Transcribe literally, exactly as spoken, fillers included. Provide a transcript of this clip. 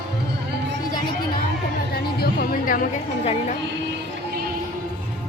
কি জানি কি নাম, তোমরা জানিয়ে দিও কমেন্টে আমাকে, আমি জানি না।